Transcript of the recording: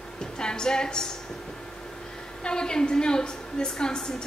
times x. And we can denote this constant.